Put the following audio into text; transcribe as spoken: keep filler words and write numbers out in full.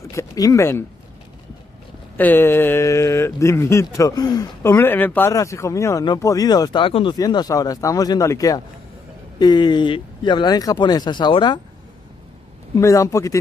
¿Qué? Inven. Eh, dimito. Hombre, me parras, hijo mío. No he podido, estaba conduciendo a esa hora. Estábamos yendo al Ikea. Y, y hablar en japonés a esa hora me da un poquitín.